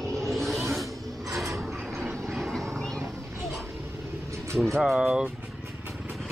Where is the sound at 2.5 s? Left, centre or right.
Centre.